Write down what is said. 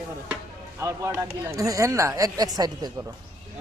আবার পরে ডাক দিলাম। হ্যাঁ না, এক সাইডে করো।